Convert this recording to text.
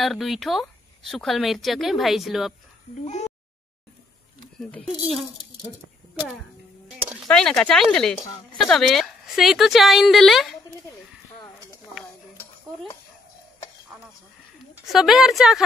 और दुई ठो सूखल मिर्चा के भाज लो। अब सही ना का चाइन दिले तबे सही तो चाइन दिले सबे हर चा।